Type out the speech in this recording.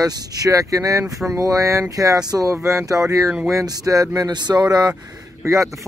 Just checking in from the Landcastle event out here in Winsted, Minnesota. We got the